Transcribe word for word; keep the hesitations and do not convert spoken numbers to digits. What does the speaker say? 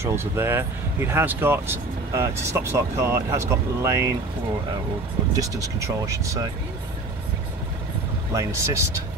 Controls are there. It has got, uh, it's a stop-start car, it has got lane or, uh, or, or distance control, I should say, lane assist.